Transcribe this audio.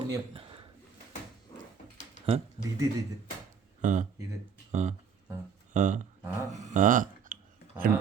ഉണ്ണിയപ്പം. ഇത് ഇത് ഇത്. ആ. ഇത്. ആ. ആ. ആ. ആ.